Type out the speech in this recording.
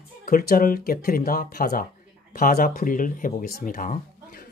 글자를 깨트린다 파자, 파자풀이를 해보겠습니다.